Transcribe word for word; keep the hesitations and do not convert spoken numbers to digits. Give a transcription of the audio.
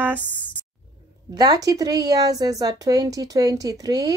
thirty-three years as at twenty twenty-three.